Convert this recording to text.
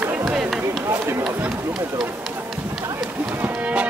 Auf dem Blumen drauf.